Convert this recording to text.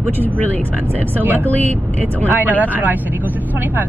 Which is really expensive. So luckily it's only 25. I know, that's what I said. He goes, it's 25.